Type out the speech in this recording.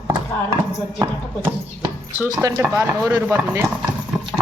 కారం కొంచెం కొంచెం. చూస్తుంటే బాగా నోరు ఊరిపోతుంది.